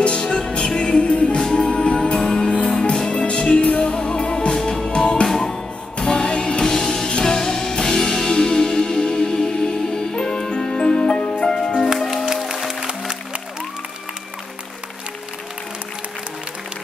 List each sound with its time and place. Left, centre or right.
0.0 s music: left
4.6 s music: centre
4.8 s music: left
5.2 s music: centre
5.9 s music: left
6.6 s music: centre